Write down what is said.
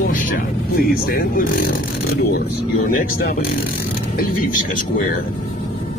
Please stand clear of the doors. Your next stop is Lvivska Square.